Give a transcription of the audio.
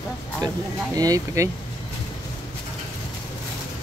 Ahí, pequeño.